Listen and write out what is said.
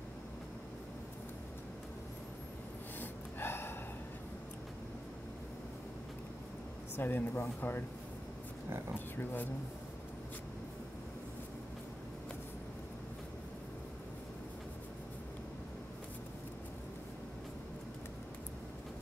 Sat in the wrong card. Uh-oh. Just realizing.